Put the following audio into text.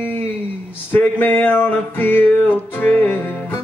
Take me on a field trip.